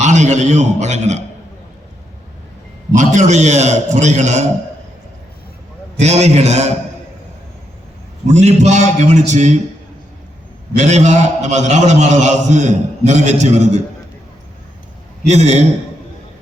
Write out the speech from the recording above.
ஆணைகளையும் வழங்கினார். மக்களுடைய குறைகளை, தேவைகளை உன்னிப்பா கவனிச்சு விரைவா நம்ம திராவிட மாடல் அரசு நிறைவேற்றி வருது. இது.